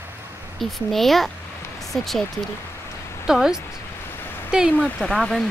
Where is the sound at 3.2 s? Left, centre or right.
Centre.